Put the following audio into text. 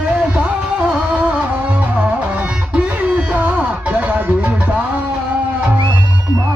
ఈశా జగదీశా.